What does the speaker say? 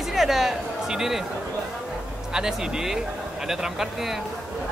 Sini ada CD nih. Ada CD, ada trump cardnya.